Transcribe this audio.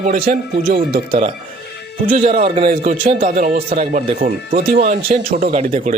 পড়েছেন পুজো উদ্যোক্তারা। পুজো যারা অর্গানাইজ করছেন তাদের অবস্থাটা একবার দেখুন। প্রতিমা আনছেন ছোট গাড়িতে করে।